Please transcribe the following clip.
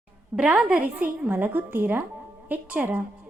ಬ್ರಾ ಧರಿಸಿ ಮಲಗುತ್ತೀರಾ? ಎಚ್ಚರ.